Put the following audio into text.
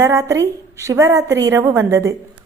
ராத்திரி சிவராத்திரி இரவு வந்தது.